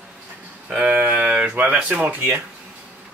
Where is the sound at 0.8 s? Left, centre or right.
Right.